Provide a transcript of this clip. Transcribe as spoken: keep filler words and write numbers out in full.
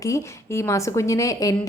ഈ മാസുകുഞ്ഞിനെ എന്റെ.